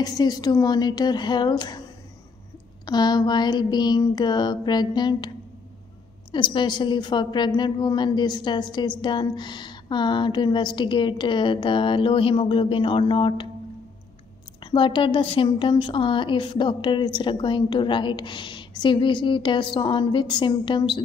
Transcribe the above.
Next is to monitor health while being pregnant, especially for pregnant women. This test is done to investigate the low hemoglobin or not. What are the symptoms if doctor is going to write CBC test? On which symptoms?